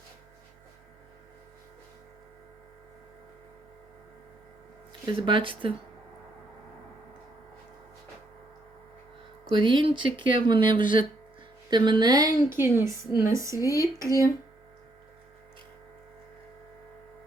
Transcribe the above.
Ось бачите, корінчики, вони вже темненькі, не світлі.